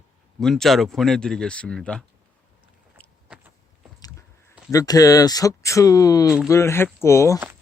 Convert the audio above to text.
문자로 보내드리겠습니다. 이렇게 석축을 했고.